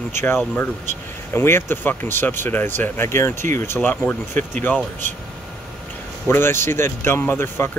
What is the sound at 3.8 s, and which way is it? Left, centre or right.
Speech, centre.